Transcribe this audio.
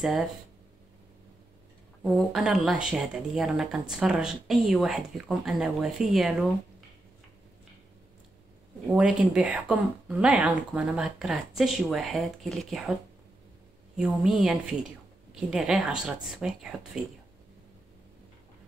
بزاف. وأنا الله شاهد عليا رانا كنتفرج اي واحد فيكم أنا وافيه له، ولكن بحكم الله يعاونكم أنا ما كرهت حتى شي واحد. كاين اللي كيحط يوميا فيديو، كاين اللي غير 10 السوايع كيحط فيديو.